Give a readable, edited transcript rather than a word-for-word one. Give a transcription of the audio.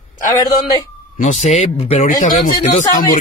A ver, ¿dónde? No sé, pero ahorita vemos. Entonces,